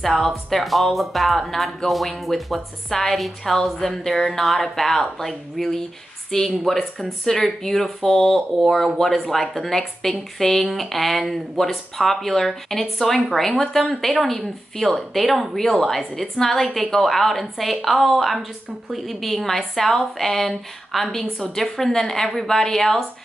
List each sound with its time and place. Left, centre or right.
0.0 s speech: centre
6.3 s speech: centre
8.5 s speech: centre